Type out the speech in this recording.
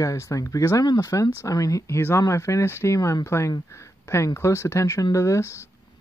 Guys think? Because I'm on the fence. I mean, he's on my fantasy team. I'm paying close attention to this.